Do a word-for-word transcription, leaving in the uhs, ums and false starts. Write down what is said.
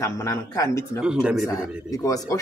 Amena no, kaa no bɛtumi akɔtɔ mu saa because.